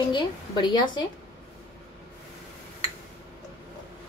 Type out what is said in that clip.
बढ़िया से।